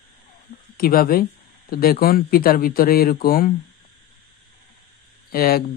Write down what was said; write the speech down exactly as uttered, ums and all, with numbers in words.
কিভাবে? তো দেখুন, ফিতার ভিতরে এরকম এক।